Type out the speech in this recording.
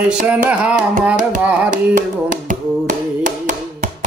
আইসেন আমার বাড়ি বন্ধু রে।